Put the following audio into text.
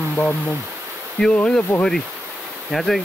यो हो नि त पोखरी। यहाँ चाहिँ।